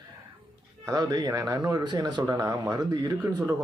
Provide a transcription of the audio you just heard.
அதாவது நான் இன்னொரு விஷயம் என்ன சொல்கிறேன்னா, மருந்து இருக்குன்னு சொல்கிற.